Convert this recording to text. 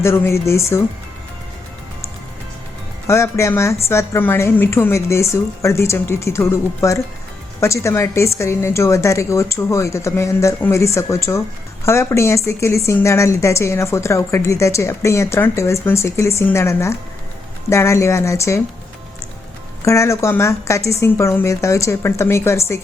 હળદર ઉમેરી દઈશું. હવે આપણે આમાં સ્વાદ પ્રમાણે મીઠું ઉમેરી દઈશું, અડધી ચમચીથી થોડું ઉપર. પછી તમારે ટેસ્ટ કરીને જો વધારે કે ઓછું હોય તો તમે અંદર ઉમેરી શકો છો. હવે આપણે અહીંયા શેકેલી સિંગદાણા લીધા છે, એના ફોતરા ઉખેડી લીધા છે. આપણે અહીંયા 3 ટેબલસ્પૂન શેકેલી સિંગદાણાના દાણા લેવાના છે. ઘણા લોકો આમાં કાચી સિંગ પણ ઉમેરતા હોય છે, પણ તમે એકવાર શેકી